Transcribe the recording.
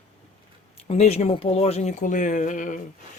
В нижньому положенні, коли